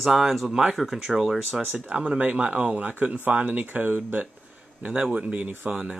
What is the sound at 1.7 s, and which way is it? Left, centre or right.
Speech, right.